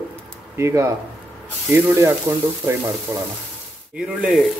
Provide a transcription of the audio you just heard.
ಈಗ ಈರುಳ್ಳಿ ಹಾಕ್ಕೊಂಡು ಫ್ರೈ ಮಾಡ್ಕೊಳ್ಳೋಣ. ಈರುಳ್ಳಿ.